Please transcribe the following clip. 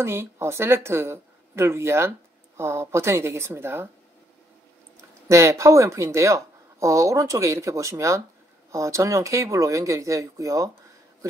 Select를 위한 버튼이 되겠습니다. 네, 파워앰프인데요. 오른쪽에 이렇게 보시면 전용 케이블로 연결이 되어 있고요.